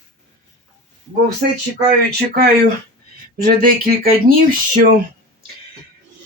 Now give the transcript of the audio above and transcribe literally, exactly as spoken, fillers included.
Бо все чекаю, чекаю вже декілька днів, що.